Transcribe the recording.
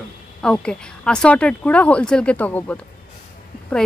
Okay, assorted ಕೂಡ ಹೋಲ್ಸೇಲ್ಗೆ ತೊಗೋಬೋದು. Price.